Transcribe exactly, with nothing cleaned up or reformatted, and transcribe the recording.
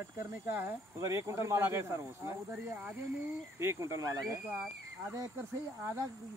Cut करने का है। उधर एक कुंटल माल आ गया सर उसमें। उधर ये आधे में एक कुंटल माल आ गया। आधे एकड़ से ही आधा।